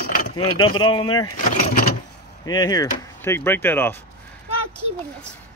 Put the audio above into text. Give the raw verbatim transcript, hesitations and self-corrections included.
You wanna dump it all in there? Yeah, here. Take, break that off. I'm keeping this.